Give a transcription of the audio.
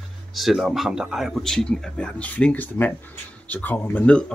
Selvom ham, der ejer butikken, er verdens flinkeste mand, så kommer man ned.